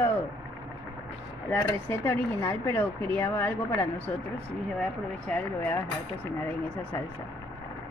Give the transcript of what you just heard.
La receta original, pero quería algo para nosotros y dije: voy a aprovechar y lo voy a dejar cocinar en esa salsa.